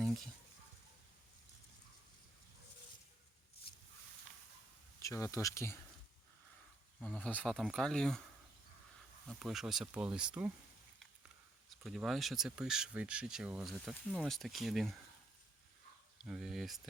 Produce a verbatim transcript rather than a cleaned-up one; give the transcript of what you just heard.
Вчора трошки монофосфатом калію пройшовся по листу. Сподіваюся, що це пришвидшить розвиток. Ну, ось такий один виріс.